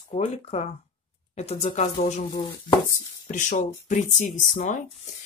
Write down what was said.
Сколько? Этот заказ должен был прийти весной.